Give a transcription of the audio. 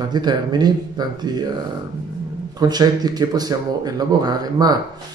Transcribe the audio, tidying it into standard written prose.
Tanti termini, tanti concetti che possiamo elaborare, ma